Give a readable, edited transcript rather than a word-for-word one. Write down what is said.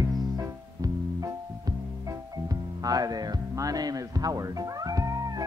Hi there, my name is Howard.